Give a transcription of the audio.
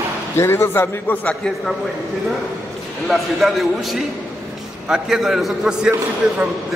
Queridos amigos, aquí estamos en China, en la ciudad de Wuxi. Aquí es donde nosotros siempre.